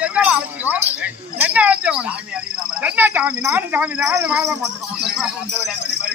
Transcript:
என்னடா அலட்சியம்? என்ன அலட்சியம் உனக்கு? என்ன சாமி? நானும் சாமி தான், மாலை தான் போட்டுருக்கோம்.